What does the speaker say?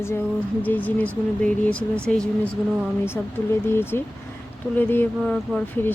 যেই জিনিসগুলো বেরিয়েছিলো সেই জিনিসগুলো আমি সব তুলে দিয়েছি। তুলে দিয়ে পর ফ্রিজ।